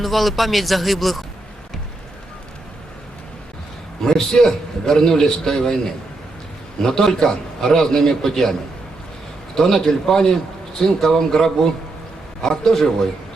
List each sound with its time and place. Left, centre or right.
0.0 s speech: centre
4.0 s a man's voice: centre
6.8 s a man's voice: centre
9.6 s a man's voice: centre